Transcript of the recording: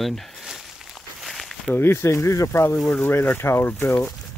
So these things, these are probably where the radar tower built.